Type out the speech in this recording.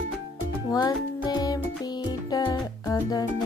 One named Peter, other